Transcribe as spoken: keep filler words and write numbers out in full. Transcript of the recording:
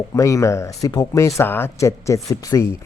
ไม่มา สิบหก เมษาเจ็ด เจ็ด สิบสี่